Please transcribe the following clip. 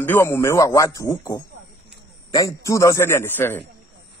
Ambiwa mumeua watu huko 2007.